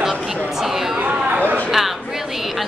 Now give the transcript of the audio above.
Looking to really